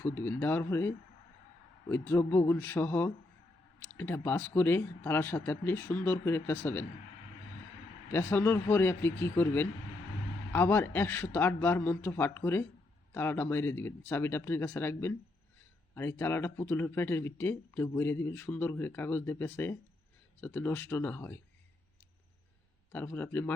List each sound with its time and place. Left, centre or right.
0.0 s speech: centre
8.1 s speech: centre
22.9 s speech: centre